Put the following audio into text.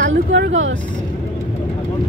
জালুকৰ গছ।